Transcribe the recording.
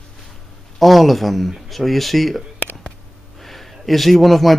All of them. So you see one of my